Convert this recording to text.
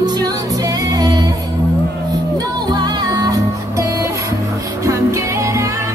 존재 너와 함께라.